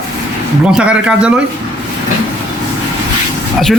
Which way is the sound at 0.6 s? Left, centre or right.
Centre.